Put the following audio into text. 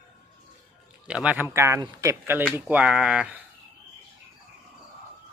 เดี๋ยวมาทำการเก็บกันเลยดีกว่า